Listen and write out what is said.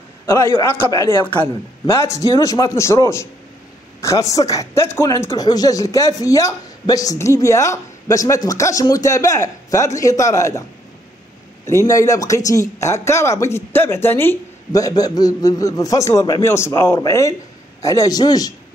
راه يعاقب عليها القانون. ما تديروش، ما تنشروش، خاصك حتى تكون عندك الحجاج الكافيه باش تدلي بها، باش ما تبقاش متابع في هذا الإطار هذا. لأن الا بقيتي هكا راه بغيتي تتابع ثاني بالفصل 447 على 2.